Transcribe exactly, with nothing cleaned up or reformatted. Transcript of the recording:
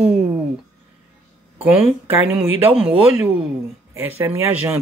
Com carne moída ao molho. Essa é a minha janta.